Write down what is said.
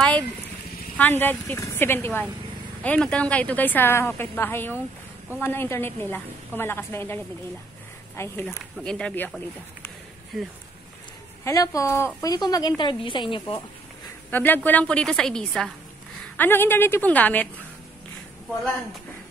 571. Ayan, magtanong kayo ito guys sa kapitbahay yung kung ano internet nila. Kung malakas ba yung internet nila. Ay, hello. Mag-interview ako dito. Hello. Hello po. Pwede po mag-interview sa inyo po. Pa-vlog ko lang po dito sa Ibiza. Anong internet yung pong gamit? Poland.